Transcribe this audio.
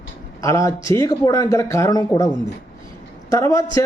అలా చేయకపోవడానికి గల కారణం కూడా ఉంది. తర్వాత.